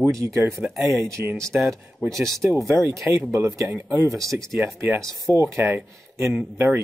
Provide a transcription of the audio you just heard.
Would you go for the A8G instead, which is still very capable of getting over 60 FPS 4K in very